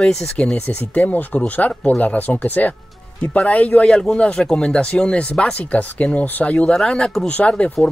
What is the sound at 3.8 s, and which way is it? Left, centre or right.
Speech, centre.